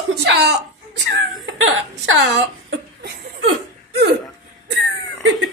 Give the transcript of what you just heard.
Ciao. Ciao.